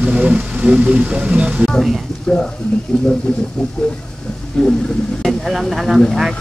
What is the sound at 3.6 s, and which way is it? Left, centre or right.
Speech, centre.